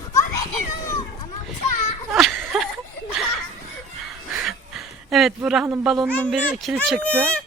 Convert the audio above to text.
Evet, Burhan'ın balonunun biri ikili çıktı.